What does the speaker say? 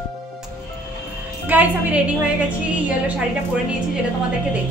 Guys, আমি ready হয়ে গেছি, ইয়েলো শাড়িটা পরে নিয়েছি, যেটা তোমাদেরকে।